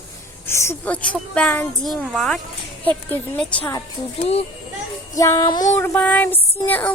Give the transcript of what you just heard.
Şurada çok beğendiğim var. Hep gözüme çarpıyordu. Yağmur Barbie'sini.